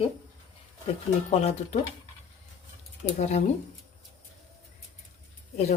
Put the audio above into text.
দেখুন এই কলা দুটো এবার আমি এরকম।